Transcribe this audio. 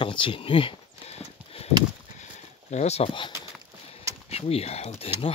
Continue. Ça va شوية عاود هنا.